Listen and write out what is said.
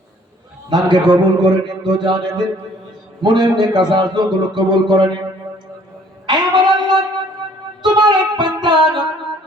দানকে কবুল করে নিন, তো জানে দিন মনের নেক আরজুগুলো কবুল করে নিন। আমার আল্লাহ, তোমার এক বান্দা।